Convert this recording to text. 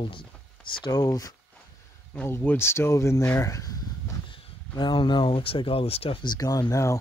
Stove, an old wood stove in there. I don't know, looks like all the stuff is gone now.